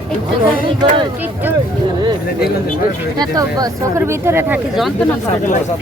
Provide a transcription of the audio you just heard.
এটা তো চোখের ভিতরে থাকে, যন্ত্রণা করে।